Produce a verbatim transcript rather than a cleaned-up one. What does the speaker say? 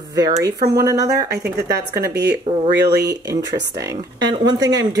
vary from one another. I think that that's gonna be really interesting. And one thing I'm